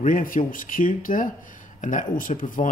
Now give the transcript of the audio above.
Reinforced cube there, and that also provides.